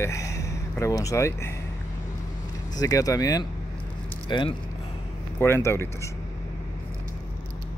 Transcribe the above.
Para bonsai. Este se queda también en 40 euritos.